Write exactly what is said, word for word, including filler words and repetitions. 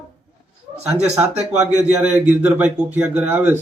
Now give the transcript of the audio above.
સાંજે સાતેક વાગે જ્યારે ગિરધરભાઈ કોઠિયા ઘરે આવે છે.